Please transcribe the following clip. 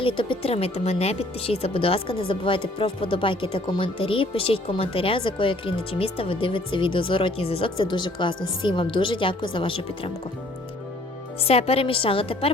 То підтримайте мене, підпишіться, будь ласка, не забувайте про вподобайки та коментарі. Пишіть в коментарях, з якої країни чи міста ви дивитеся відео. Зворотній зв'язок, це дуже класно. Всім вам дуже дякую за вашу підтримку. Все перемішала. Тепер